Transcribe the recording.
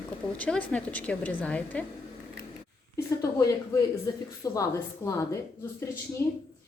Получилось, ниточки обрізаєте. Після того, як ви зафіксували склади зустрічні,